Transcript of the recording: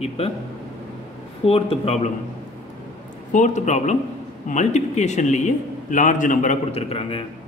இப்போ fourth problem மல்டிப்ளிகேஷன்லேயே large நம்பராக கொடுத்துருக்குறாங்க.